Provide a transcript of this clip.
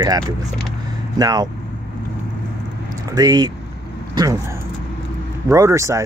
Happy with them. Now, the rotor size.